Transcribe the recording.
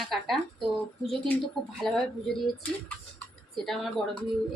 কাটা। তো পুজো কিন্তু খুব ভালোভাবে পুজো দিয়েছি, সেটা আমার বড়।